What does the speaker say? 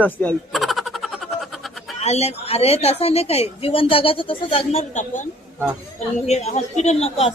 असते आयुष्याला. आले, अरे तसं नाही, काही जीवन जगाचं तसं जगणार आपण. पण हे हॉस्पिटल नको.